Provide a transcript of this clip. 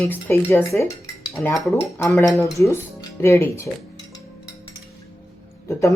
Mix થઈ જશે અને આપણું આમળાનો જ્યુસ રેડી છે. તો તમે